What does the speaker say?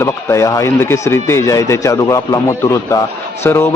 बघताय, हा हिंद केसरी तेज आहे. त्याच्या अगोदर आपला मथुर होता. सर्व.